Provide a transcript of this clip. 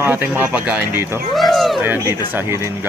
Ang ating mga pagkain dito. Ayan, dito sa Hilin.